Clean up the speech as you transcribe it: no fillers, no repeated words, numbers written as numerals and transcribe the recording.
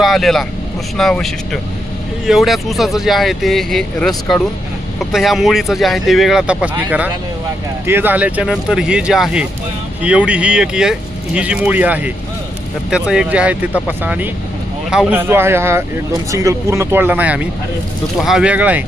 आलेला कृष्णा वशिष्ठ एवढ्याच ऊसाचं जे आहे ते हे रस काढून फक्त ह्या मोळीचं जे आहे ते वेगळा तपासणी करा. ते झाल्याच्या नंतर ही जी आहे ही एवढी ही एक ही जी मोळी आहे तर त्याचा एक जे आहे ते तपासा. आणि हा ऊस जो आहे हा एकदम सिंगल पूर्ण तोडला नाही आम्ही, तर तो हा वेगळा आहे.